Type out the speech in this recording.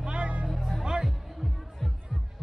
Mark! Mark!